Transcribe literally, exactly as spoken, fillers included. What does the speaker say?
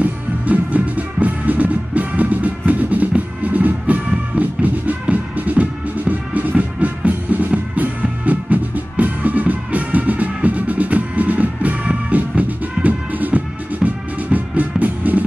(no speech)